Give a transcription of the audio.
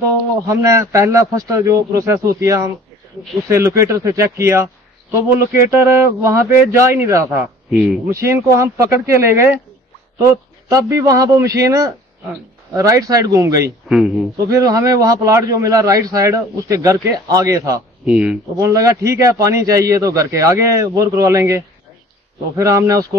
तो हमने पहला फर्स्ट जो प्रोसेस होती है, हम उससे लोकेटर से चेक किया तो वो लोकेटर वहां पे जा ही नहीं रहा था। मशीन को हम पकड़ के ले गए तो तब भी वहां वो machine right side घूम गई। तो फिर हमें वहां प्लाट जो मिला राइट साइड उसके घर के आगे था। तो बोलने लगा ठीक है, पानी चाहिए तो घर के आगे बोर करवा लेंगे। तो फिर हमने उसको।